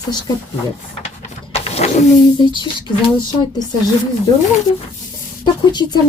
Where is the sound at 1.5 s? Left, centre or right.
Left.